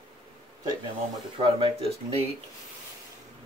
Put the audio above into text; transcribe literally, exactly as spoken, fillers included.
Take me a moment to try to make this neat.